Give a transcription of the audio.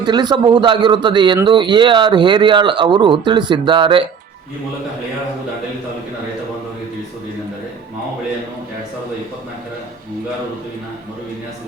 ತಿಳಿಸಬಹುದಾಗಿರುತ್ತದೆ ಎಂದು ಎಆರ್ ಹೇರಿಯಾಳ್ ಅವರು ತಿಳಿಸಿದ್ದಾರೆ. ಈ ಮೂಲಕ ಹಳಿಯಾಳ ಹಾಗೂ ದಾಂಡೇಲಿ ತಾಲೂಕಿನ ರೈತ ಬಾಂಧವರಿಗೆ ತಿಳಿಸುವುದೇನೆಂದರೆ, ಮಾವು ಬೆಳೆಯನ್ನು 2024ರ ಮುಂಗಾರು ಋತುವಿನ ಮರು ವಿನ್ಯಾಸ.